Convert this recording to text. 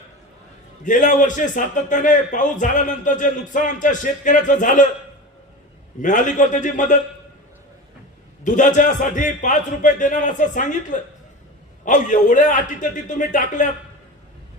गेल्या वर्षी सातत्याने पाऊस झाल्यानंतर जे नुकसान आमच्या शेतकऱ्याचं झालं, मिळाली का त्याची मदत? दुधाच्या साठी 5 रुपये देणार असं सांगितलं. अहो, एवढ्या अटीतटी तुम्ही टाकल्यात.